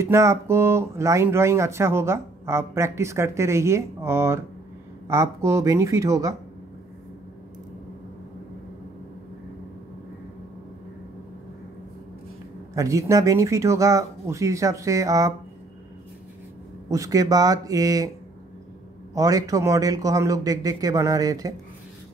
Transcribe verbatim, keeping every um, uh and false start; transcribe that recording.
जितना आपको line drawing अच्छा होगा, आप प्रैक्टिस करते रहिए और आपको बेनिफिट होगा। और जितना बेनिफिट होगा उसी हिसाब से आप उसके बाद ये और एक ठो मॉडल को हम लोग देख देख के बना रहे थे।